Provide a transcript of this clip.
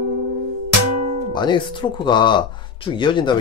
만약에 스트로크가 쭉 이어진다면.